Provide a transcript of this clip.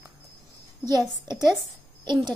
Yes, it is internet.